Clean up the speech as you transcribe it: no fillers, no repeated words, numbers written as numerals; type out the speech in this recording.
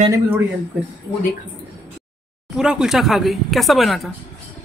मैंने भी थोड़ी हेल्प करी। वो देखा। पूरा कुलचा खा गई। कैसा बना था?